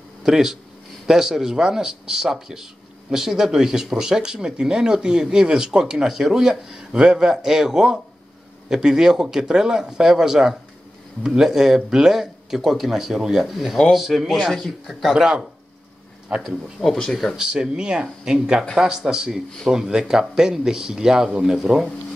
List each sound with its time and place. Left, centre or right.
0.2 s speech: centre
16.4 s speech: centre
17.4 s speech: centre